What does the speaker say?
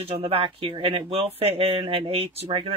On the back here, and it will fit in an regular